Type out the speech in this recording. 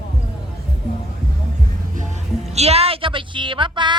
เย้ยจะไปขี่มาไป